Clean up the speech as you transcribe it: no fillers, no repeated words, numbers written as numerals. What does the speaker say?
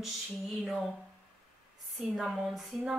Cinnamon, cinnamon.